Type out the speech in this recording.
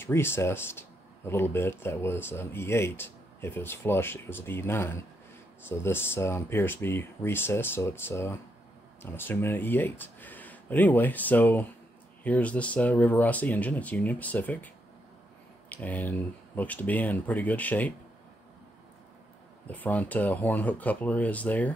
Recessed a little bit, that was an E8. If it was flush, it was an E9. So this appears to be recessed, so it's I'm assuming an E8. But anyway, so here's this Rivarossi engine. It's Union Pacific and looks to be in pretty good shape. The front horn hook coupler is there.